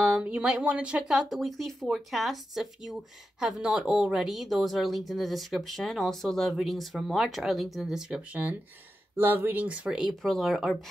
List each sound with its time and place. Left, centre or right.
0.0 s speech: centre
1.3 s speech: centre
9.1 s speech: right
9.8 s speech: centre